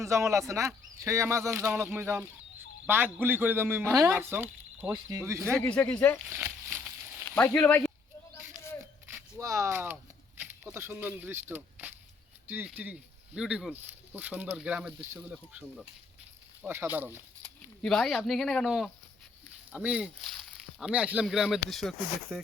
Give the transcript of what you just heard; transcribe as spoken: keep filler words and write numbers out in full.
জঙ্গল আছে না, সেই অ্যামাজন জঙ্গলত মুই যাম বাঘ গুলি করে দাম মুই হ্যাঁ? মারছং। খোঁজ কি? বুঝিস না? কিসে কিসে কিসে ভাই, কি হলো ভাই? ওয়াও, কত সুন্দর দৃশ্য, tree tree beautiful, খুব সুন্দর গ্রামের দৃশ্যগুলো খুব সুন্দর, অসাধারণ। কি ভাই, আপনি এখানে কেন? আমি আমি আসলাম গ্রামের দৃশ্য একটু দেখতে।